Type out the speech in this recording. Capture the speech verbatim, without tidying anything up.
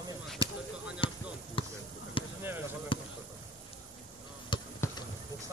Nie wiem, czy